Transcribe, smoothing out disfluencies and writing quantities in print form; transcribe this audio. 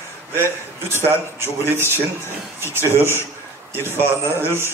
Ve lütfen Cumhuriyet için fikri hür, irfanı hür.